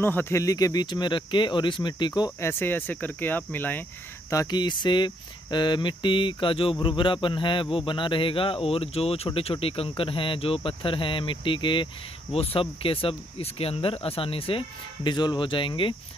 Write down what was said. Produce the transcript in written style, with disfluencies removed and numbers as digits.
हथेली के बीच में रख के और इस मिट्टी को ऐसे ऐसे करके आप मिलाएं, ताकि इससे मिट्टी का जो भुरभुरापन है वो बना रहेगा और जो छोटे छोटे कंकर हैं, जो पत्थर हैं मिट्टी के, वो सब के सब इसके अंदर आसानी से डिज़ोल्व हो जाएंगे।